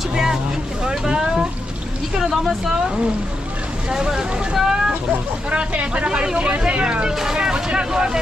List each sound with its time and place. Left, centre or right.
0.1 s vehicle: centre
2.1 s speech: centre
3.9 s speech: centre
5.5 s speech: right
7.1 s speech: centre